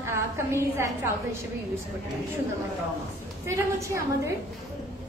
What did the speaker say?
Kameez and trouser হিসেবে use করতে পারেন, সুন্দর লাগে। তো এটা হচ্ছে আমাদের।